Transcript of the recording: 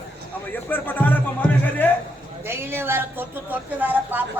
அவன் எப்பேற்பட்ட ஆளா இப்ப மாமியாக்காரி? டெய்லியும் வேற தொட்டு தொட்டு வேற பாப்பா.